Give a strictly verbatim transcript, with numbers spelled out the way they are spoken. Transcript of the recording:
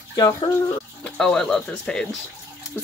Yahoo! Oh, I love this page.